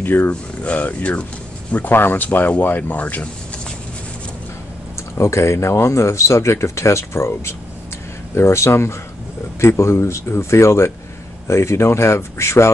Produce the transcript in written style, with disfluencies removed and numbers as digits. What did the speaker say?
Your requirements by a wide margin. Okay, now on the subject of test probes, there are some people who feel that if you don't have shroud